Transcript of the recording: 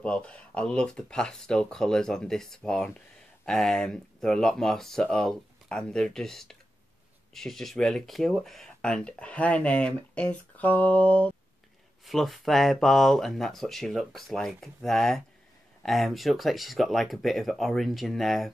I love the pastel colours on this one. They're a lot more subtle and they're just, she's just really cute. And her name is called Fluff Furball, and that's what she looks like there. She looks like she's got like a bit of orange in there.